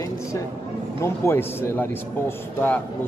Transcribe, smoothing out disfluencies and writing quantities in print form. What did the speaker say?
Non può essere la risposta lo